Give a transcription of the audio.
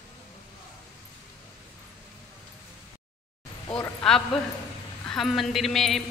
और अब हम मंदिर में।